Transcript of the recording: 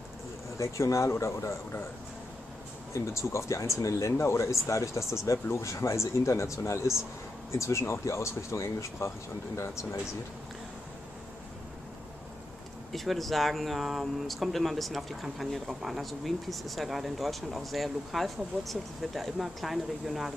Regional oder in Bezug auf die einzelnen Länder oder ist dadurch, dass das Web logischerweise international ist, inzwischen auch die Ausrichtung englischsprachig und internationalisiert? Ich würde sagen, es kommt immer ein bisschen auf die Kampagne drauf an. Also Greenpeace ist ja gerade in Deutschland auch sehr lokal verwurzelt. Es wird da immer kleine regionale